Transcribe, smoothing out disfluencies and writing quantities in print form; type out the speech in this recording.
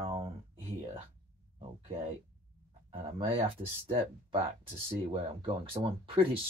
Here, okay, and I may have to step back to see where I'm going because I'm pretty